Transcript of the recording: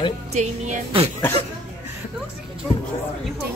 Damien. It looks like you're trying to kiss me.